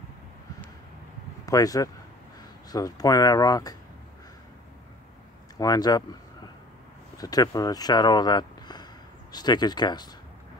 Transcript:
Place it so the point of that rock lines up with the tip of the shadow of that stick is cast.